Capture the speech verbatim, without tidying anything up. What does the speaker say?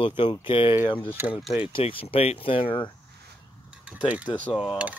Look okay. I'm just gonna pay, take some paint thinner, take this off.